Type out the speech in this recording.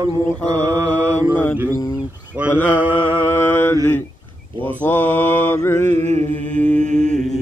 محمد والآل وصحبه.